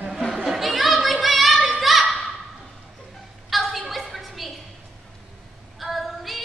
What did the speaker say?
The only way out is up! Elsie whispered to me,